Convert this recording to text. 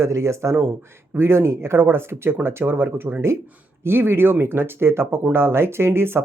తెలియజేస్తాను. వీడియోని ఎక్కడ కూడా స్కిప్ చేయకుండా చివరి వరకు చూడండి. ఈ వీడియో మీకు నచ్చితే తప్పకుండా లైక్ చేయండి.